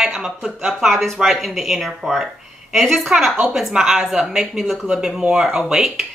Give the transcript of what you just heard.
I'm gonna apply this right in the inner part. And it just kind of opens my eyes up, make me look a little bit more awake.